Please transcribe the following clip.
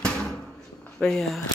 But yeah.